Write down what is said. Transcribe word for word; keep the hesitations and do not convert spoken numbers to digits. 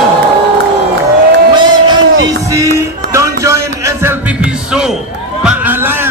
Where N D C don't join S L P P so, but alliance.